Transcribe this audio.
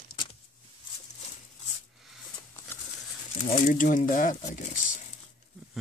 And while you're doing that, I guess.